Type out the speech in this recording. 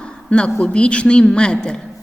на кубічний метр.